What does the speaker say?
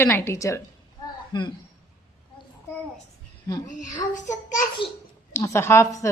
नाही टीचर. असं हाफ.